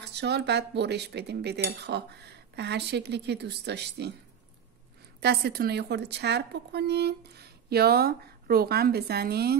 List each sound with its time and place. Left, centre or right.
0.0 s speech: right
5.2 s a woman's voice: right